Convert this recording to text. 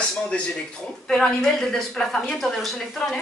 Des électrons, Pero a nivel del desplazamiento de los electrones,